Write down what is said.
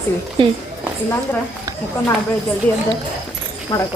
ಇಲ್ಲಾಂದ್ರೆ ಮುಖ ನಾಳೆ ಬೆಳಗ್ಗೆ ಜಲ್ದಿ ಎದ್ದು ಮಾಡಕ್ಕೆ.